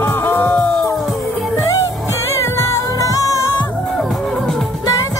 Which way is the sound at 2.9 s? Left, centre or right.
Left.